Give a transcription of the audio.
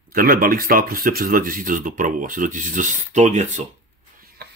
Tenhle balík stál prostě přes 2000 s dopravou, asi 2100 něco.